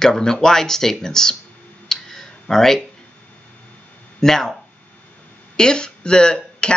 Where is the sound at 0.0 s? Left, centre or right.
Centre.